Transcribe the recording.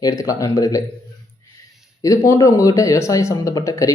எடுத்துக்கலாம் நண்பர்களே. இது போன்ற உங்கள்கிட்ட விவசாயம் சம்மந்தப்பட்ட கருவி.